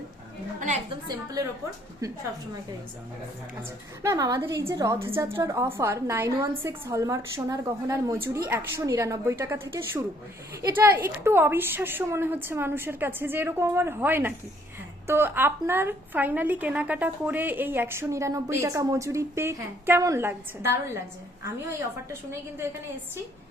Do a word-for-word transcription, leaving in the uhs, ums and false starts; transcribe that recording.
মানে একদম সিম্পলের ওপর সবসময় ইউজ। আচ্ছা ম্যাম, আমাদের এই যে রথযাত্রার offer, nine one six hallmark সোনার গহনার মজুরি একশো নিরানব্বই টাকা থেকে শুরু, এটা একটু অবিশ্বাস্য মনে হচ্ছে মানুষের কাছে যে এরকম আবার হয় নাকি? তো আপনার ফাইনালি কেনাকাটা করে এই একশো নিরানব্বই টাকা মজুরি পেয়ে হ্যাঁ। কেমন লাগছে? দারুণ লাগছে। আমিও এই অফারটা শুনেই কিন্তু এখানে এসেছি।